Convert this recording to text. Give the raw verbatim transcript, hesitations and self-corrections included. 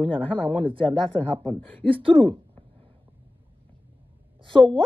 Onye a na ha na-monitor and that thing happened. It's true. So what?